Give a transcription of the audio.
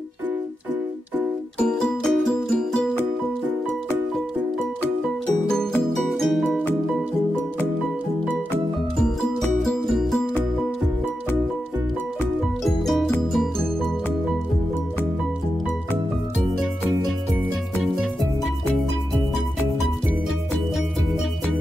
(no speech)